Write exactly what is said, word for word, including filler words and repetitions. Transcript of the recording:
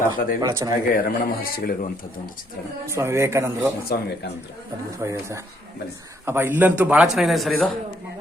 ದೇವಿ, ಹಾಗೆ ರಮಣ ಮಹರ್ಷಿಗಳಿರುವಂತದ್ದು ಒಂದು ಚಿತ್ರಣ. ಸ್ವಾಮಿ ವಿವೇಕಾನಂದರು. ಸ್ವಾಮಿ ವಿವೇಕಾನಂದರು. ಅದ್ಭುತವಾಗಿದೆ ಸರ್. ಬನ್ನಿ. ಅಪ್ಪ, ಇಲ್ಲಂತೂ ಬಹಳ ಚೆನ್ನಾಗಿದೆ ಸರ್ ಇದು.